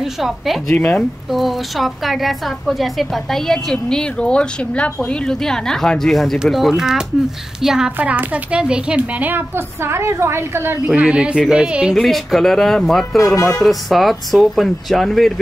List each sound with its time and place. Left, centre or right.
0.0 s a woman's voice: centre
0.7 s speech: centre
1.3 s a woman's voice: centre
8.0 s speech: centre
9.8 s a woman's voice: right
10.9 s speech: centre
11.9 s a woman's voice: centre